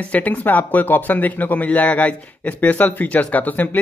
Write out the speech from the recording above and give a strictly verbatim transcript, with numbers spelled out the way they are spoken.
Settings में आपको एक ऑप्शन देखने को मिल जाएगा guys special features का। तो सिंपली।